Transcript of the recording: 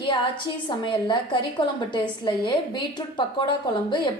ஆச்சி சமையலில் கறி குழம்பு டேஸ்ட்லையே பீட்ரூட் பக்கோடா குழம்பு.